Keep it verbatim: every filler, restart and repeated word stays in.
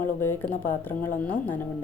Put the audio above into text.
ഉപയോഗിക്കുന്ന പാത്രങ്ങളൊന്നും നനവുണ്ടാവില്ല.